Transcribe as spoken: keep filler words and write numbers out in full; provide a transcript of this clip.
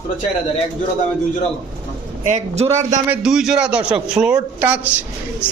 চার হাজার, এক জোড়া দামে দুই জোড়া। এক জোড়ার দামে দুই জোড়া দর্শক, ফ্লোর টাচ।